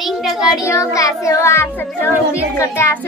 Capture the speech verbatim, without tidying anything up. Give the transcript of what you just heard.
दगड़ियों, कैसे हो आप सभी लोग? उम्मीद करते हैं आप।